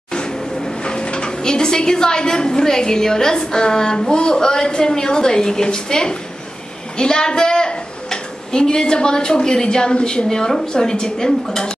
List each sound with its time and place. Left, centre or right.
0.1 s a woman's voice: centre